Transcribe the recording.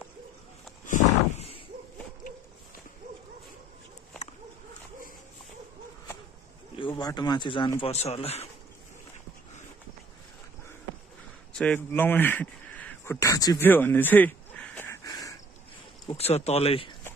यो बाटोमा चाहिँ जानुपर्छ होला। चाहिँ एकदमै खुट्टा चिप्यो भने चाहिँ पुग्छ तलै।